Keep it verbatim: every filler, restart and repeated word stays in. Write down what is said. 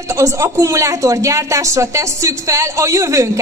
Az akkumulátorgyártásra tesszük fel a jövőnket.